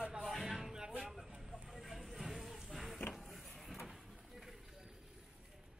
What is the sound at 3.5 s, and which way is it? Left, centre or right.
Vehicle, centre.